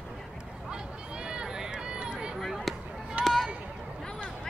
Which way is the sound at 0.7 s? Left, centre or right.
Centre.